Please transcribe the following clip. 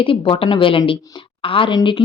బొటన వేలండి. ఆ రెండింటిని.